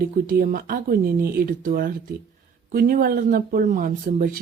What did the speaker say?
കുറ്റിയമ്മ ആ കുഞ്ഞിനെ എടുത്തു വളർത്തി. കുഞ്ഞു വളർന്നപ്പോൾ മാംസം.